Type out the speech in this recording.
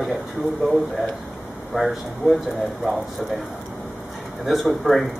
We have two of those at Ryerson Woods and at Rollins Savannah. And this would bring